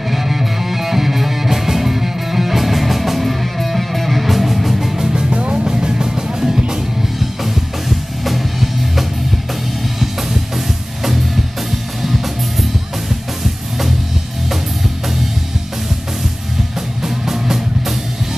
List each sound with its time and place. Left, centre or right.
0.1 s music: centre
4.9 s music: centre
5.3 s music: right
5.7 s music: right
7.9 s music: centre
12.0 s music: centre
17.0 s music: centre